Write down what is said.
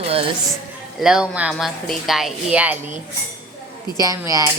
दिवस लव मामाकडे काय आली, तिच्या मिळाली.